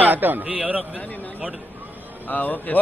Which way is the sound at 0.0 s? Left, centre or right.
Right.